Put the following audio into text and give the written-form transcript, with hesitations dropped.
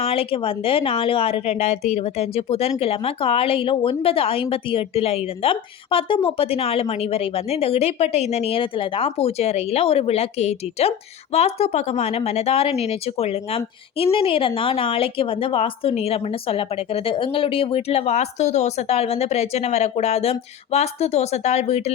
நாளைக்கு வந்து 4/6/2025 புதன்கிழமை காலையில் 9:58 இருந்து 10:34 மணி வரை வந்து இந்த இடைப்பட்ட இந்த நேரத்தில் தான் பூஜை அறையில் ஒரு விளக்கு ஏற்றிட்டு வாஸ்து பகவானை மனதார நினைச்சு கொள்ளுங்க. இந்த நேரம் தான் நாளைக்கு வந்து வாஸ்து நேரம்னு சொல்லப்படுகிறது. எங்களுடைய வீட்டில் வாஸ்து தோஷத்தால் வந்து பிரச்சனை வரக்கூடாது, வாஸ்து தோஷத்தால் வீட்டில்.